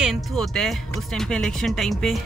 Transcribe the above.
Enthu होता है उस टाइम पे, इलेक्शन टाइम पे।